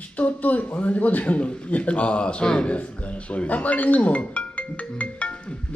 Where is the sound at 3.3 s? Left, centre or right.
Left.